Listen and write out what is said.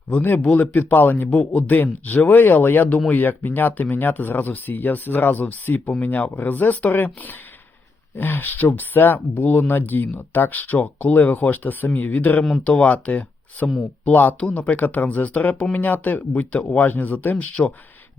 Вони були підпалені. Був один живий, але я думаю, як міняти, міняти зразу всі. Я зразу всі поміняв резистори, щоб все було надійно. Так що, коли ви хочете самі відремонтувати саму плату, наприклад, транзистори поміняти, будьте уважні за тим, що